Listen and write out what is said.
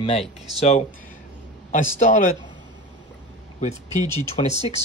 Make. So I started with PG26